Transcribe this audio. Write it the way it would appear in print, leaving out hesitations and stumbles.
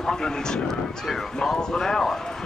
102 miles an hour.